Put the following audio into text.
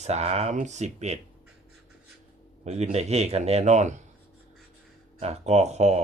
31 มื้ออื่นได้เฮกันแน่นอน กค.